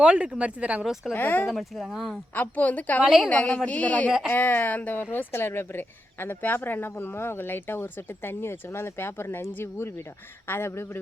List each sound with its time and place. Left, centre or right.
0.0 s speech: centre
1.1 s speech: left
1.5 s speech: centre
2.3 s speech: left
3.0 s speech: centre
3.2 s a woman's voice: centre
5.1 s a woman's voice: left